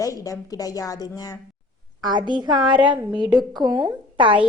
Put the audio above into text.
இடம் கிடையாதுங்க. அதிகார மிடுக்கும்.